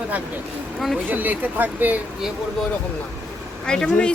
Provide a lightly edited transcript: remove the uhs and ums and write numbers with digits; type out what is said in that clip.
থাকবে। ওই যে অনেক সুন্দর। লেতে থাকবে, ইয়ে করবে, ওইরকম না। আর এটা মনে হয়।